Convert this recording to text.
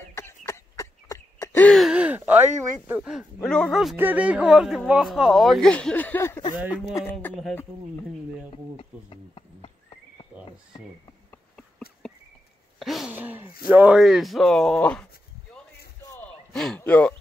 Ai vittu, minua koskee niin kovasti maha oikein. Älä jumala, kun lähde tulli ja puhuttu siitä. Taas se. Joo iso. Joo.